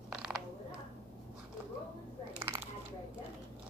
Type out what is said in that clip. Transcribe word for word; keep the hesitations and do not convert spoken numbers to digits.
Roll it up. The roll is ready. Add red gummies.